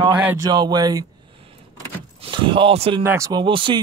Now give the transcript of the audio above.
Y'all had y'all way. All to the next one. We'll see.